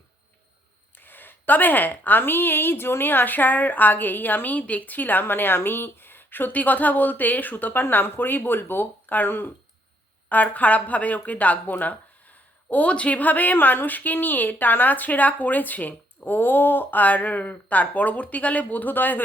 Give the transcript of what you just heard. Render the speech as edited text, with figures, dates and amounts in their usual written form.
তবে হ্যাঁ, আমি এই জোনে আসার আগেই আমি দেখছিলাম, মানে আমি সত্যি কথা বলতে সুতপার নাম করেই বলবো, কারণ আর খারাপভাবে ওকে ডাকবো না। ও যেভাবে মানুষকে নিয়ে টানা ছেঁড়া করেছে, ও আর তার পরবর্তীকালে বোধোদয়।